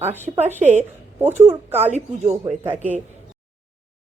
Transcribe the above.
আশেপাশে প্রচুর কালী পুজো হয়ে থাকে।